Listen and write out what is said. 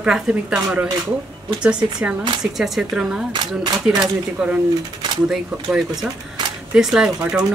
प्राथमिकतामा रहेको उच्च शिक्षामा, शिक्षा क्षेत्रमा जुन अति राजनीतिकरण हुँदै गएको छ त्यसलाई हटाउन।